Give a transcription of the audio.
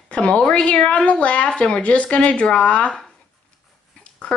Come over here on the left and we're just going to draw